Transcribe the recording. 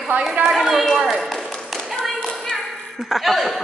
Call your dog and reward. Ellie, here. Ellie.